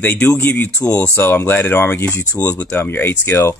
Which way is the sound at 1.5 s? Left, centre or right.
Left.